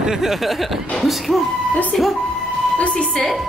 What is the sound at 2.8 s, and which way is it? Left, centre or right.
Speech, left.